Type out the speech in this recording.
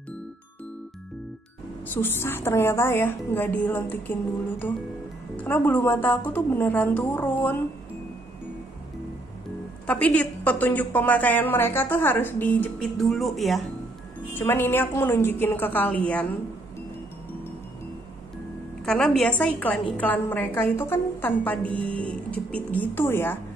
Susah ternyata ya nggak dilentikin dulu tuh, karena bulu mata aku tuh beneran turun. Tapi di petunjuk pemakaian mereka tuh harus dijepit dulu ya. Cuman ini aku menunjukin ke kalian karena biasa iklan-iklan mereka itu kan tanpa dijepit gitu ya.